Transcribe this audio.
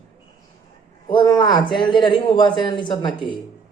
ওই মামা, চ্যানেল দিয়ে রিমুভ চ্যানেল নিছত নাকি?